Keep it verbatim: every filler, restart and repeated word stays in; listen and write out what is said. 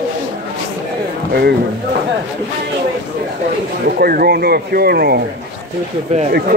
Hey. Look like you're going to a funeral. Take it back.